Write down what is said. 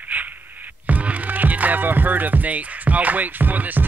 You never heard of Nate. I wait for this.